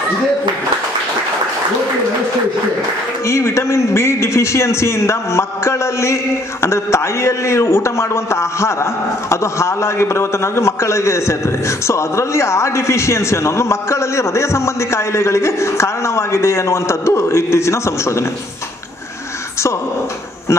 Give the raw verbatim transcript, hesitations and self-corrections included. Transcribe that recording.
ಇದೇ ಕೋತಿ ಕೋತಿಯ ವ್ಯವಸ್ಥೆ ಇಷ್ಟೇ. ಈ ವಿಟಮಿನ್ ಬಿ ಡಿಫಿಷಿಯನ್ಸಿಯಿಂದ ಮಕ್ಕಳಲ್ಲಿ, ಅಂದರೆ ತಾಯಿಯಲ್ಲಿ ಊಟ ಮಾಡುವಂಥ ಆಹಾರ ಅದು ಹಾಲಾಗಿ ಪರಿವರ್ತನೆ ಆಗಿ ಮಕ್ಕಳಿಗೆ ಸೇರ್ತದೆ. ಸೊ ಅದರಲ್ಲಿ ಆ ಡಿಫಿಷಿಯನ್ಸಿ ಅನ್ನೋದು ಮಕ್ಕಳಲ್ಲಿ ಹೃದಯ ಸಂಬಂಧಿ ಕಾಯಿಲೆಗಳಿಗೆ ಕಾರಣವಾಗಿದೆ ಅನ್ನುವಂಥದ್ದು ಇತ್ತೀಚಿನ ಸಂಶೋಧನೆ. ಸೊ.